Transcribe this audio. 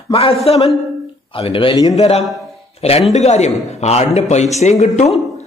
മഅസമൻ, അതിന്റെ വിലയും തരാം. രണ്ട് കാര്യം, ആടിന്റെ പൈസയും കിട്ടും.